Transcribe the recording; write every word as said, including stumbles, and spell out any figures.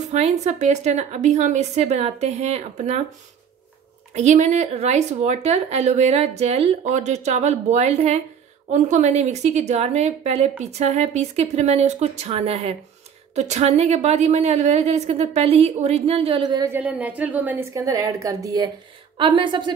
Fine सा paste है ना, अभी हम इससे बनाते हैं अपना। ये मैंने rice water, aloe vera gel और जो चावल बॉयल्ड हैं उनको मैंने मिक्सी के जार में पहले पीसा है, पीस के फिर मैंने उसको छाना है। तो छानने के बाद ये मैंने aloe vera gel इसके अंदर पहले ही ओरिजिनल जो aloe vera gel है नेचुरल, वो मैंने इसके अंदर ऐड कर दी है। अब मैं सबसे